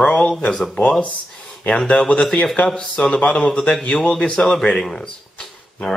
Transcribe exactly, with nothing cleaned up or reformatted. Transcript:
Role as a boss. And uh, with the Three of Cups on the bottom of the deck, you will be celebrating this. All